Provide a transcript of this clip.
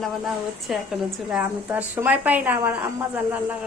বান্না হচ্ছে এখনো চুলায়। আমি তো আর সময় পাই না, আমার আম্মা জান রান্না।